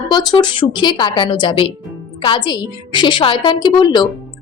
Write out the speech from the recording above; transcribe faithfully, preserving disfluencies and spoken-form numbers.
বছর সুখে কাটানো যাবে। কাজেই সে শয়তানকে বলল।